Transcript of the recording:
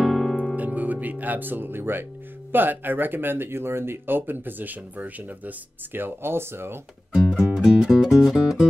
And we would be absolutely right. But I recommend that you learn the open position version of this scale also.